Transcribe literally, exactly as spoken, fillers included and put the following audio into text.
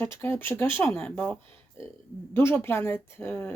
Troszeczkę przygaszone, bo dużo planet